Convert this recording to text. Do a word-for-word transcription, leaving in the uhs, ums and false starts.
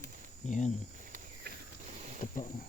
Yan. Ito po.